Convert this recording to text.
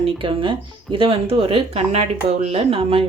பண்ணிக்கோங்க. இதை வந்து ஒரு கண்ணாடி பவுலில் நாம்.